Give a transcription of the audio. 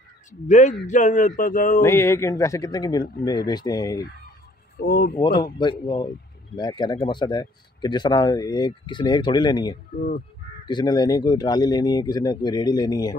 बेच जाने पता। नहीं, एक ईंट वैसे कितने की बेचते हैं? वो तो मैं कहने का मकसद है कि जिस तरह एक किसी ने एक थोड़ी लेनी है, किसी ने लेनी है कोई ट्राली लेनी है, किसी ने कोई रेड़ी लेनी है।